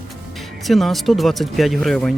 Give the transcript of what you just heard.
Ціна 125 гривень.